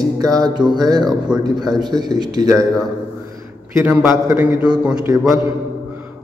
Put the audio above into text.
का जो है 45 से 60 जाएगा। फिर हम बात करेंगे जो है कांस्टेबल।